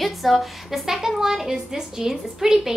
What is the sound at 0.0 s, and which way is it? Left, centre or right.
A woman's voice, centre.